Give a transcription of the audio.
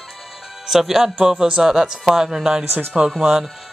So if you add both those up, that's 596 Pokemon.